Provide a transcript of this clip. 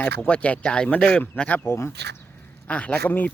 ผมก็แจกจ่ายเหมือนเดิมนะครับผม อ่ะแล้วก็มี